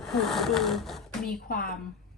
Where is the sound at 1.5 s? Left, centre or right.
Left.